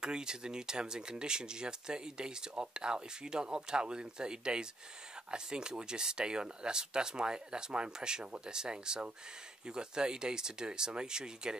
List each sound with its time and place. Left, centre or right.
0.0 s speech: centre